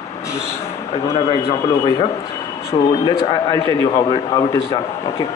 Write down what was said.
Just I don't have an example over here, so I'll tell you how it is done. Okay.